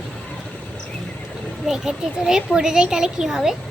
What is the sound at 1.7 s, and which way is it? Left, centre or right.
Speech, centre.